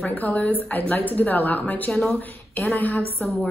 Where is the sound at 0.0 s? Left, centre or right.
Left.